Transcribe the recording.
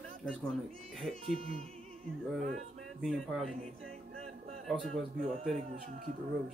That's going to keep you being positive. Also going to be authentic with you, keep it real with